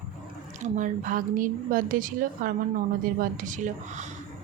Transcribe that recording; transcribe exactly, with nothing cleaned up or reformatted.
আমার ভাগ্নির বার্থডে ছিল আর আমার ননদের বার্থডে ছিল।